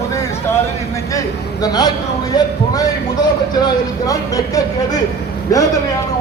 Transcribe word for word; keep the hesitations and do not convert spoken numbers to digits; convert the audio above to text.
உதய ஸ்டாலின் இன்னைக்கு இந்த நாட்டினுடைய துணை முதலமைச்சராக இருக்கிறார். வெட்கக்கேடு, வேதனையான.